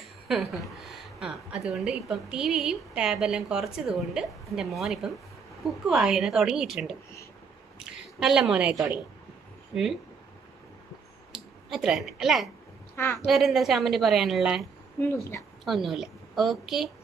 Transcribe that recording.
അതുകൊണ്ട് ഇപ്പം ടിവിയും ടാബെല്ലാം കുറച്ചത് കൊണ്ട് എന്റെ മോനിപ്പം ബുക്ക് വായന തുടങ്ങിയിട്ടുണ്ട്. നല്ല മോനായി തുടങ്ങി. അത്ര തന്നെ അല്ലേ? ആ. വേറെന്താ ശ്യാമിന് പറയാനുള്ളത്? ഒന്നുമില്ല. ഒന്നുമില്ല. ഓക്കെ.